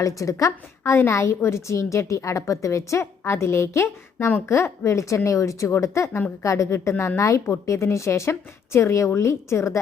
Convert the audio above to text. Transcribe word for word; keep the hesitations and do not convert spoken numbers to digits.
താളിച്ചെടുക്കാം. അതിനായി ഒരു ചീഞ്ചട്ടി അടപ്പത്ത് വെച്ച് അതിലേക്ക് നമുക്ക് വെളിച്ചെണ്ണ ഒഴിച്ചു കൊടുത്ത് നമുക്ക് കടുകിട്ട് നന്നായി പൊട്ടിയതിന് ശേഷം ചെറിയ ഉള്ളി ചെറുത്.